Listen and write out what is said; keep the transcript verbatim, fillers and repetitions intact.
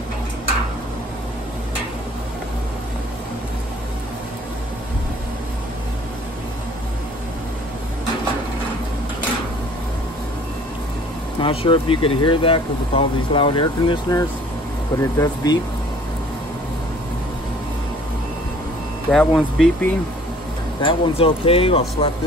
Not sure if you could hear that because with all these loud air conditioners, but it does beep. That one's beeping. That one's okay. I'll slap this.